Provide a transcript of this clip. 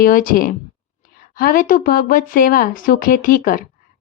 છે. હવે તું ભગવત સેવા સુખેથી કર.